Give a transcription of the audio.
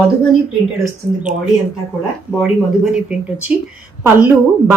Madhubani printed వస్తుంది body అంతా కూడా. బాడీ మధుబని ప్రింట్ వచ్చి పళ్ళు.